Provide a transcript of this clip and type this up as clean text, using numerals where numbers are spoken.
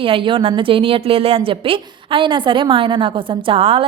అయ్యో నన్ను చేయనీయట్లేదే అని చెప్పి. అయినా సరే మా ఆయన నా కోసం చాలా